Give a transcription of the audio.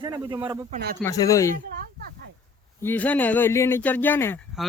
છે ને બધું મારા પપ્પાના હાથમાં છે. તો ઈ છે ને તો લીન નીચે ગયા ને.